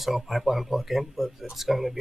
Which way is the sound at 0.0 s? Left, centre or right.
Centre.